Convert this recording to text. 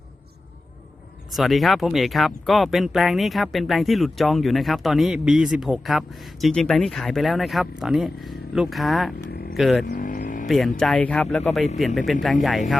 สวัสดีครับผมเอกครับก็เป็นแปลงนี้ครับเป็นแปลงที่หลุดจองอยู่นะครับ ตอนนี้ B16 ครับจริง ๆ แปลงนี้ขายไปแล้วนะครับ ตอนนี้ลูกค้าเกิด เปลี่ยนใจครับ แล้วก็ไปเปลี่ยนไปเป็นแปลงใหญ่ครับ